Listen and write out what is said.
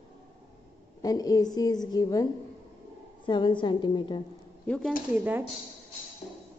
and AC is given 7 centimeter. You can see that.